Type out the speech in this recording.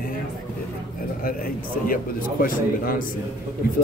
Half. I hate to set you up with this question, but honestly, do you feel